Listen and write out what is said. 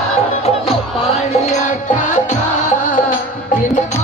हो पानी आंख्यां का बिन।